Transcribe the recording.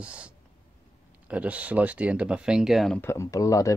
I just sliced the end of my finger and I'm putting blood